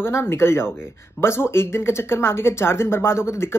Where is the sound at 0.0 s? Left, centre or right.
Left.